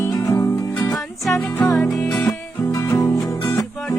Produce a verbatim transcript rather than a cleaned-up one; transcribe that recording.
মন আনচান করে। সবুজ বন।